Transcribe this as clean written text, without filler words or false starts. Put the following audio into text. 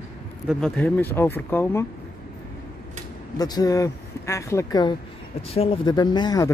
Dat wat hem is overkomen, dat ze eigenlijk hetzelfde bij mij hadden.